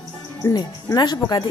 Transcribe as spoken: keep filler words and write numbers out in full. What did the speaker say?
Ναι, να σου πω κάτι.